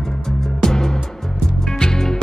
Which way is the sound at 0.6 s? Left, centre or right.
Centre.